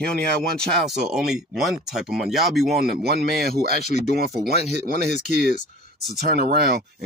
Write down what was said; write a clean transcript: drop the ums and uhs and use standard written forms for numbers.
He only had one child, so only one type of money. Y'all be wanting one man who actually doing for one of his kids to turn around.